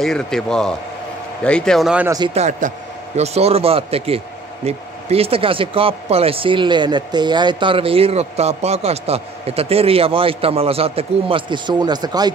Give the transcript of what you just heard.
Irti vaan. Ja itse on aina sitä, että jos sorvaattekin, niin pistäkää se kappale silleen, ettei ei tarvi irrottaa pakasta, että teriä vaihtamalla saatte kummastakin suunnasta kaikki.